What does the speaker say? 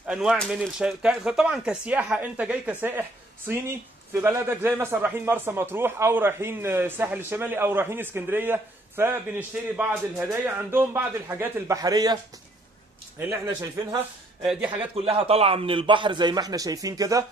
أنواع من طبعا كسياحه، انت جاي كسائح صيني في بلدك، زي مثلا رايحين مرسى مطروح أو رايحين الساحل الشمالي أو رايحين اسكندرية، فبنشتري بعض الهدايا. عندهم بعض الحاجات البحرية اللي إحنا شايفينها، دي حاجات كلها طالعه من البحر زي ما إحنا شايفين كده.